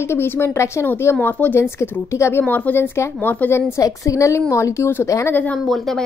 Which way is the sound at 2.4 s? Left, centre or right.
Left.